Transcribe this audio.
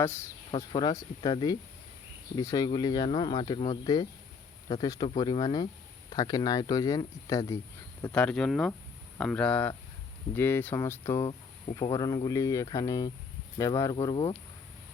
Phosphorus ইত্যাদি বিষয়গুলি যেন মাটির মধ্যে যথেষ্ট পরিমাণে থাকে, নাইট্রোজেন ইত্যাদি। তো তার জন্য আমরা যে সমস্ত উপকরণগুলি এখানে ব্যবহার করব।